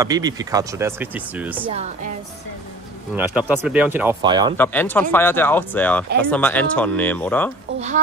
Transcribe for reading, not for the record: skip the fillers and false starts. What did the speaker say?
Baby Pikachu, der ist richtig süß. Ja, er ist sehr süß. Ja, ich glaube, das wird Leontin auch feiern. Ich glaube, Anton feiert er auch sehr. Lass nochmal Anton nehmen, oder? Oha.